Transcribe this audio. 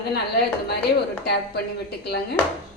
நல்லா இந்த மாதிரி ஒரு டேப் பண்ணி விட்டுக்கலாங்க.